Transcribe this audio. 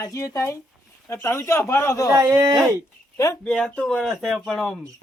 હાજી તાઈ. તમે ચો ઉભા રહો છો? એ બે તો વરસ છે પણ આમ.